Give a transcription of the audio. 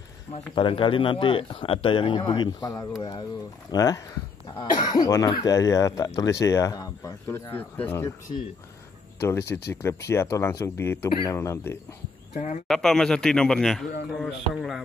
Barangkali nanti ada yang hubungin. Hah? Oh, nanti aja tak tulis ya. Gampang, tulis di deskripsi. Tulis di deskripsi atau langsung di thumbnail nanti. Jangan. Apa Mas Adi nomornya? 08.